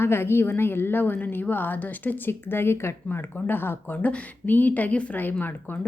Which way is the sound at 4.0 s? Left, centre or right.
Left.